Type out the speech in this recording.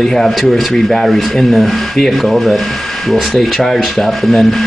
Have 2 or 3 batteries in the vehicle that will stay charged up, and then